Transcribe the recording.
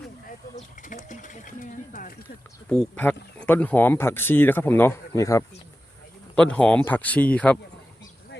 ปลูกผักต้นหอมผักชีนะครับผมเนาะนี่ครับ ต้นหอมผักชีครับ